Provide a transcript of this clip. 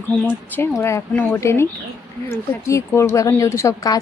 ঘুমোচ্ছে, ওরা এখনও ওঠেনি। তো কী করবো এখন, যেহেতু সব কাজ।